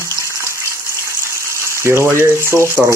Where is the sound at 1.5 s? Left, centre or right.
Right.